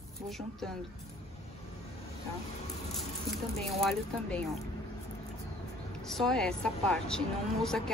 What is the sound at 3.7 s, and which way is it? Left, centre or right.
Speech, centre.